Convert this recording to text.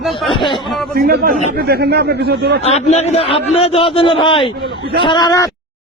Signal পাচ্ছেন, আপনি দেখেন না, আপনার পিছনে দৌড়াচ্ছে। আপনাকে আপনার দেওয়ার জন্য ভাই সারা রাত।